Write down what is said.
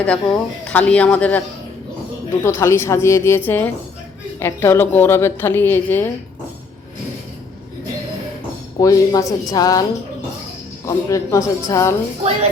দেখো থালি আমাদের দুটো থালি সাজিয়ে দিয়েছে। একটা হলো গৌরবের থালি, এই যে কই মাছের ঝাল, কমপ্লিট মাছের ঝাল।